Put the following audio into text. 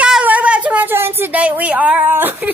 Guys, welcome back to my channel. Today we are.